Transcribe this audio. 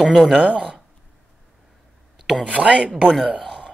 Ton honneur, ton vrai bonheur.